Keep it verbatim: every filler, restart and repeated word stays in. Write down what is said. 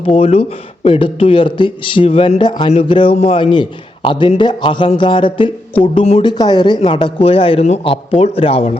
പോലും എടുത്തുയർത്തി ശിവന്റെ അനുഗ്രഹം വാങ്ങി അതിന്റെ അഹങ്കാരത്തിൽ കൊടുമുടി കയറി നടക്കുകയായിരുന്നു അപ്പോൾ രാവണൻ.